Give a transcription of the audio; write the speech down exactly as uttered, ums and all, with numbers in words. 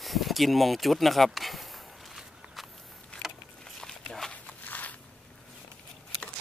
กินมองจุดนะครับ